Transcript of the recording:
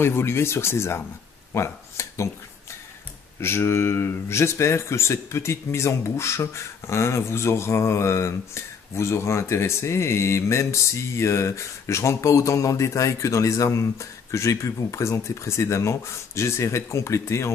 Évoluer sur ces armes. Voilà. Donc, j'espère que cette petite mise en bouche, hein, vous aura intéressé, et même si je rentre pas autant dans le détail que dans les armes que j'ai pu vous présenter précédemment, j'essaierai de compléter en